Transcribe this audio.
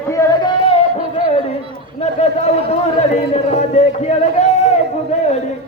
खेळ ग फुगडी, नका जाऊ तू रडी, राधे खेळ ग फुगडी.